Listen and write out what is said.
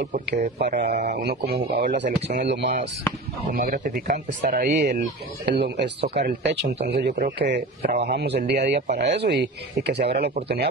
Porque para uno como jugador la selección es lo más gratificante estar ahí, es tocar el techo. Entonces yo creo que trabajamos el día a día para eso y que se abra la oportunidad.